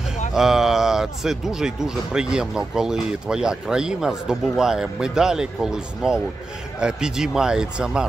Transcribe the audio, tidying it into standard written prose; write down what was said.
Це дуже і дуже приємно, коли твоя країна здобуває медалі, коли знову підіймається наш.